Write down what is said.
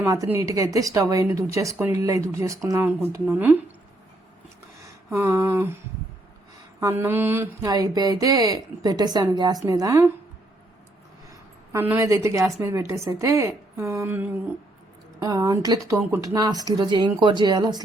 మాత్రం నీట్గా అయితే స్టవ్ అవన్నీ తుడిచేసుకొని ఇల్లు అవి తుడిచేసుకుందాం అనుకుంటున్నాను. అన్నం అయిపోయి అయితే పెట్టేశాను గ్యాస్ మీద. అన్నం ఏదైతే గ్యాస్ మీద పెట్టేసి అయితే అంట్లయితే తోముకుంటున్నా. అసలు ఈరోజు ఏం కూర చేయాలో అసలు.